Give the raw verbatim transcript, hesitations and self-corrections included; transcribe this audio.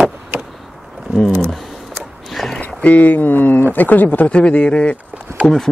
Mm. E, e così potrete vedere come funziona.